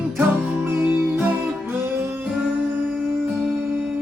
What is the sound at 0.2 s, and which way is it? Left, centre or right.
Music, centre.